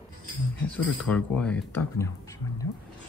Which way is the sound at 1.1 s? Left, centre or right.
Centre.